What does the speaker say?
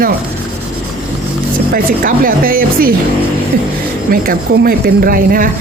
น้อง จะไปจะกลับแล้วแต่ FC ไม่กลับก็ไม่เป็นไรนะคะ